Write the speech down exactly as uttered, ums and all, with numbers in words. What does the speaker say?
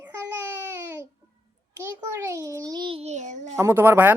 এখানে কি করে গেলি গেল? আম্মু, তোমার ভাইয়া।